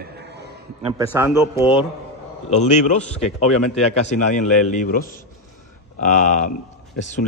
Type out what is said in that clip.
Empezando por los libros, que obviamente ya casi nadie lee libros. Este es un